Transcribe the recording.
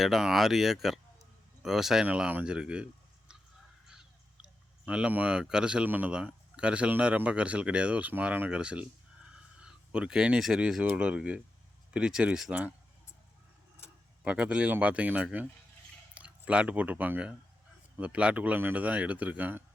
இடம் 6 ஏக்கர் விவசாய நிலம் அமைஞ்சிருக்கு. நல்ல கரிசல் மண் தான். கரிசல்னால் ரொம்ப கரிசல் கிடையாது, ஒரு சுமாரான கரிசல். ஒரு கேணி சர்வீஸோடு இருக்குது. ஃப்ரீ சர்வீஸ் தான். பக்கத்துலலாம் பார்த்தீங்கன்னாக்கா பிளாட்டு போட்டிருப்பாங்க. அந்த பிளாட்டுக்குள்ளே நின்று தான் எடுத்திருக்கேன்.